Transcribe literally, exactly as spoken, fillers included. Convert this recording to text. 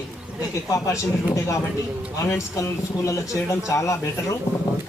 మీకు ఎక్కువ ఆపర్చునిటీలు ఉంటాయి కాబట్టి గవర్నమెంట్ స్కూల్ స్కూళ్ళలో చేయడం చాలా బెటరు.